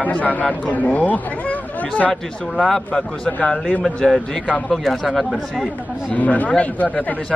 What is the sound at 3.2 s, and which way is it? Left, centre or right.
Speech, centre.